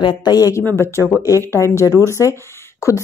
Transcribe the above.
रहता ही है कि मैं बच्चों को एक टाइम ज़रूर से खुद।